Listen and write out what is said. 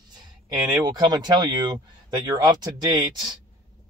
And it will come and tell you that you're up to date.